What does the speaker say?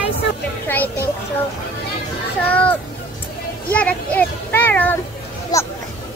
So I think so. So yeah, that's it. Pero look.